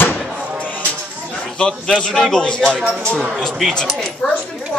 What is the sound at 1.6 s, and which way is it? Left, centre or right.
Speech, centre.